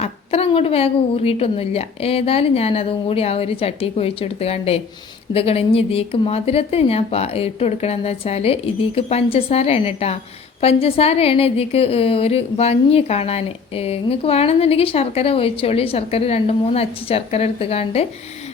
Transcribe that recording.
അത്ര അങ്ങോട്ട് വേഗം ഊറിയിട്ടൊന്നുമില്ല. ഏതായാലും ഞാനതും കൂടി ആ ഒരു ചട്ടിക്ക് ഒഴിച്ചു കൊടുത്ത് കണ്ടേ. ഇതൊക്കെ ഇനി ഇതിക്ക് മധുരത്തിന് ഞാൻ ഇട്ട് കൊടുക്കണം. എന്താ വെച്ചാൽ ഇതിക്ക് പഞ്ചസാരയാണ് കേട്ടോ. പഞ്ചസാരയാണ് ഇതിക്ക് ഒരു ഭംഗി കാണാൻ. നിങ്ങൾക്ക് വേണമെന്നുണ്ടെങ്കിൽ ശർക്കര ഒഴിച്ചോളി. ശർക്കര 2-3 അച്ച് ശർക്കര എടുത്ത് കണ്ട്.